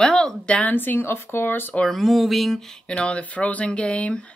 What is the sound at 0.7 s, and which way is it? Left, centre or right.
Speech, left.